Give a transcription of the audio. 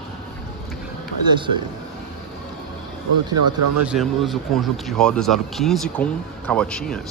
Mas é isso aí. Logo aqui na lateral nós vemos o conjunto de rodas aro 15 com calotinhas.